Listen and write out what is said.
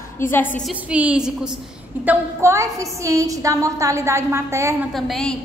Exercícios físicos. Então, o coeficiente da mortalidade materna também.